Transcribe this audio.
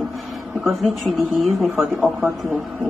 Because literally he used me for the okra thing.